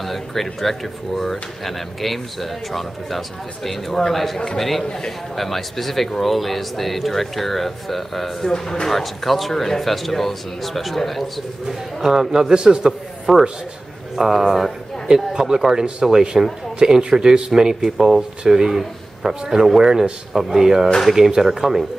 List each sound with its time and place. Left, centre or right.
0.0 s a man's voice: centre
11.6 s speech: centre
12.5 s a man's voice: right
13.3 s a man's voice: centre